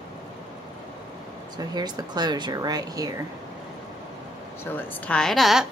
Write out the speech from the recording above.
So here's the closure right here. So let's tie it up.